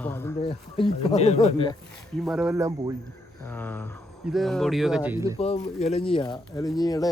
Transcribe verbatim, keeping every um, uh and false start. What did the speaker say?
അപ്പോൾ അതിന്റെ ഈ കാണുന്നതല്ല, ഈ മരമെല്ലാം പോയി. ആ ഇത് പൊടിയൊക്കെ ചെയ്യില്ലേ? ഇതിപ്പം ഇലഞ്ഞിയാ, ഇലഞ്ഞിയുടെ.